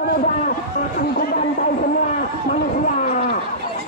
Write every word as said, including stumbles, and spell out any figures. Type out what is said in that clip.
Muda akan kubantai semua manusia.